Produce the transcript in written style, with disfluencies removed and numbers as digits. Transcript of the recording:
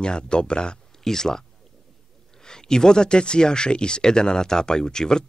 Dobra i zla. I voda tecijaše iz Edena natapajući vrt.